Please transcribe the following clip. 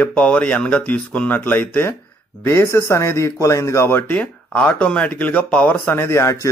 Power ఎన్గా తీసుకున్నట్లయితే bases అనేది equal అయింది కాబట్టి ఆటోమేటికల్గా పవర్స్ అనేది యాడ్.